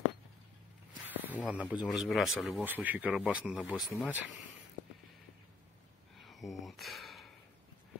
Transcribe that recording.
Ладно, будем разбираться. В любом случае карабас надо будет снимать. Вот.